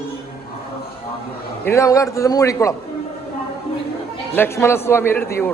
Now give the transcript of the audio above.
ഇനി നമുക്ക് അടുത്തത് മൂഴിക്കുളം ലക്ഷ്മണസ്വാമിയുടെ അടുത്തേക്ക് പോകണം.